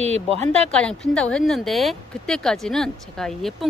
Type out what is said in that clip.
뭐 한 달가량 핀다고 했는데 그때까지는 제가 이 예쁜